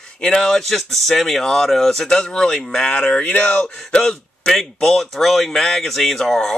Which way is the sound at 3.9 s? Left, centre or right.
Centre.